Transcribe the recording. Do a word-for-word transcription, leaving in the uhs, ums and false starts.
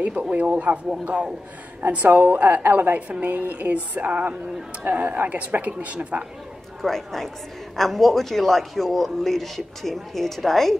But we all have one goal. And so uh, Elevate for me is, um, uh, I guess, recognition of that. Great, thanks. And what would you like your leadership team here today